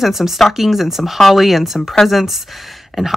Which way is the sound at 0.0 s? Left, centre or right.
Centre.